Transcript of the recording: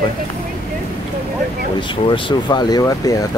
O esforço valeu a pena, tá?